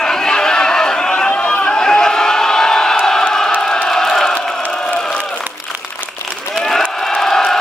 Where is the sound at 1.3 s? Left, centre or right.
Left.